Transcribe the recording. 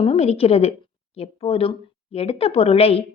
இருக்கிறது. எப்போதும் எடுத்த பொருளை.